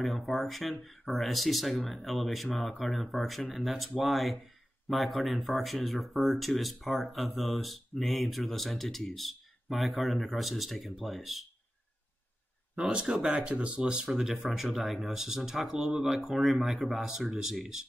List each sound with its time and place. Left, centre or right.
0.0 s speech: centre
12.7 s speech: centre